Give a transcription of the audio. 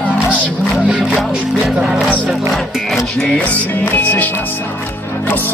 Sůlka už 25 let, takže jestli nechceš nasát, to se.